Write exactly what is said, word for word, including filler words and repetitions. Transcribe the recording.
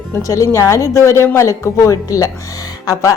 എന്ന് വെച്ചാൽ ഞാനിതുവരെ മലക്ക് പോയിട്ടില്ല. അപ്പം.